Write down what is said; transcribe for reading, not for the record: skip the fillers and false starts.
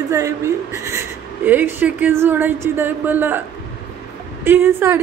आहे मी. एक सेकंड सोडायची नाही मला. हे साडी.